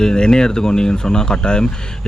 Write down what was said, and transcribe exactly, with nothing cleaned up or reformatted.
என்னைய எடுத்துக்கொண்டீங்கன்னு சொன்னால் கட்டாயம்.